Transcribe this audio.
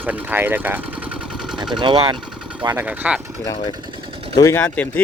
เพิ่นไถแล้วก็ให้เพิ่นมาหว่าน หว่านแล้วก็คาดพี่น้องเอ้ย ลุยงานเต็มที่